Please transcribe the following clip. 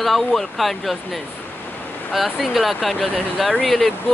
As a whole consciousness, as a singular consciousness, is a really good.